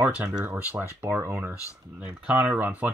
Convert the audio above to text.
Bartender or slash bar owner named Connor, Ron.